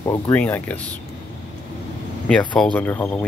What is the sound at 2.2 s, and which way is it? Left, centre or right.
Speech, centre.